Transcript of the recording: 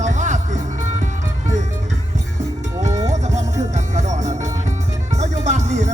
ว่าติ ติ โอ้สะพอมันคือกันกระดอแล้วเนี่ย เราอยู่บ้านนี่แม่